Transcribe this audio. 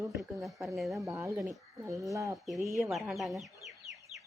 இருக்குங்க. பாருங்கள், இதுதான் பால்கனி. நல்லா பெரிய வராண்டாங்க.